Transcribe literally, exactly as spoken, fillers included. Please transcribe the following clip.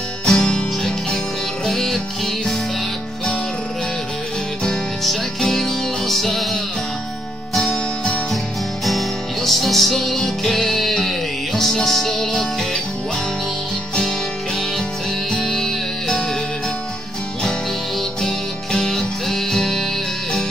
C'è chi corre, chi fa correre e c'è chi non lo sa. Io so solo che, io so solo che quando tocca a te, quando tocca a te.